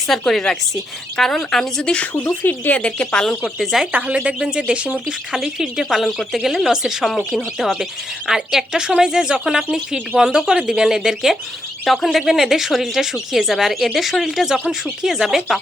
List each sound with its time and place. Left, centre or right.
0.1 s speech: centre
2.4 s speech: left
2.8 s speech: centre
3.6 s speech: centre
3.9 s speech: centre